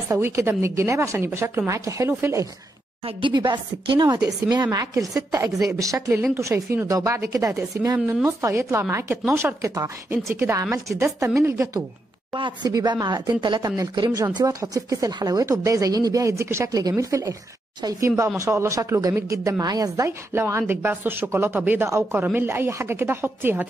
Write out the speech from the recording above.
سويه كده من الجناب عشان يبقى شكله معاكي حلو في الآخر. هتجيبي بقى السكينة وهتقسميها معاكي لست أجزاء بالشكل اللي انتوا شايفينه ده، وبعد كده هتقسميها من النص هيطلع معاكي 12 قطعه. انت كده عملتي دسته من الجاتوه. وهتسيبي بقى معلقتين 3 من الكريم جانتي وهتحطيه في كيس الحلويات وابداي زيني بيها، يديكي شكل جميل في الآخر. شايفين بقى ما شاء الله شكله جميل جدا معايا إزاي. لو عندك بقى صوص شوكولاتة بيضة أو كراميل اي حاجة كده حطيها.